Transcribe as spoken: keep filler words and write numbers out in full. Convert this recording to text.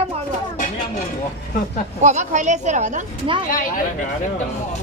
કોમાં ખાઈ લેશે રવા દો. ના.